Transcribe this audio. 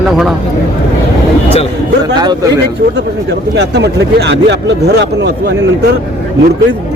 म्हणा. चला. बरं, काय होतं? एक शेवटचा प्रश्न विचारा. तुम्ही आता म्हटलं की आधी आपलं घर आपण वाचवू आणि नंतर मोडकळीत.